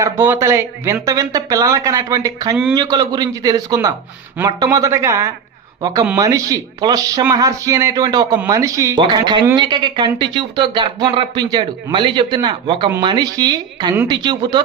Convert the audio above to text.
గర్భవతులై వింత వింత పిల్లల కనటువంటి కన్యకుల గురించి తెలుసుకుందాం. మొట్టమొదటగా ఒక మనిషి, పులస్త్య మహర్షి అనేటువంటి ఒక మనిషి ఒక కన్యకకి కంటి చూపుతో గర్భం రప్పించాడు. మళ్ళీ చెప్తున్నా, ఒక మనిషి కంటి చూపుతో